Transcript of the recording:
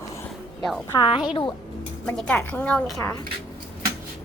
เดี๋ยวพาให้ดูบรรยากาศข้างนอกนะคะ